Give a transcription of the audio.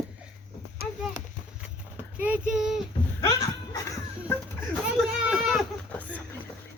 Dede.